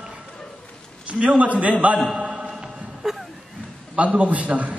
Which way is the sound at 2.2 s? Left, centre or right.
Centre.